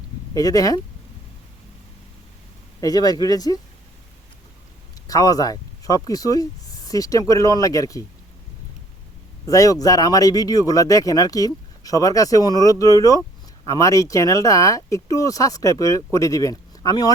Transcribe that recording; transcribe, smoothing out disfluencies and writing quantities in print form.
এই যে দেখেন, এই যে বাইর করেছি, খাওয়া যায়, সব কিছুই সিস্টেম করে লোন লাগে আর কি। যাই হোক, যার আমার এই ভিডিওগুলো দেখেন আর কি, সবার কাছে অনুরোধ রইল আমার এই চ্যানেলটা একটু সাবস্ক্রাইব করে দিবেন। আমি।